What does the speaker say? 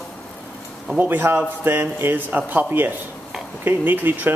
And what we have then is a paupiette. Okay, neatly trimmed.